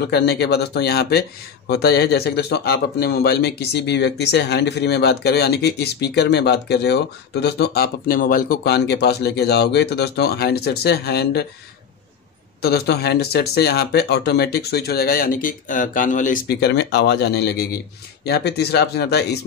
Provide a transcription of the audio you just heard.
करने के बाद दोस्तों यहाँ पे होता यह है, जैसे कि दोस्तों आप अपने मोबाइल में किसी भी व्यक्ति से हैंड फ्री में बात कर रहे हो, यानी कि स्पीकर में बात कर रहे हो, तो दोस्तों आप अपने मोबाइल को कान के पास लेके जाओगे तो दोस्तों हैंडसेट से यहाँ पे ऑटोमेटिक स्विच हो जाएगा, यानी कि कान वाले स्पीकर में आवाज़ आने लगेगी। यहाँ पे तीसरा ऑप्शन आता है।